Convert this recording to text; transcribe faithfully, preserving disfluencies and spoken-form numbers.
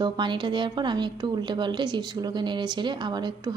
তো পানিটা দেওয়ার পর আমি একটু উল্টে পাল্টে চিপসগুলোকে নেড়ে চেড়ে আবার একটু।